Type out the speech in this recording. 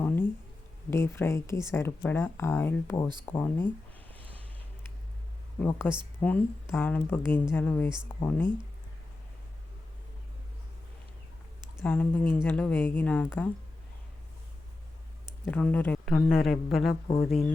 Deep ఫ్రైకి సరిపడా oil పోసుకొని ఒక స్పూన్ తాలింపు గింజలు వేసుకొని, తాలింపు గింజలు వేగినాక రెండు రెబ్బల పుదీనా.